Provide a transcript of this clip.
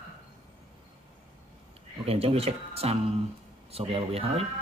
OK អញ្ចឹងវា check sum software របស់វាហើយ។